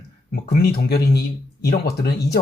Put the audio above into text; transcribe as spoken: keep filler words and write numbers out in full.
뭐 금리 동결이니 이런 것들은 잊어.